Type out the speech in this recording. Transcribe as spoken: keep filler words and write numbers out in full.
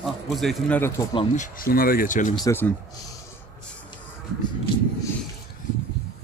Ah, bu zeytinler de toplanmış. Şunlara geçelim istersen.